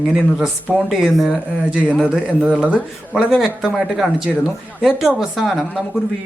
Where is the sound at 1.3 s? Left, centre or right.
Right.